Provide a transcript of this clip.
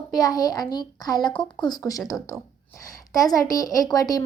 आहे आणि खायला खूप खुसखुशीत होतो. त्यासाठी एक वाटी.